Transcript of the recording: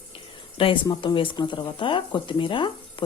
rice మొత్తం వేసుకున్న తర్వాత కొత్తిమీర,